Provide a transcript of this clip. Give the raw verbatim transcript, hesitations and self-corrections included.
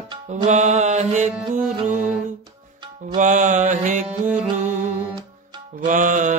Waheguru Waheguru.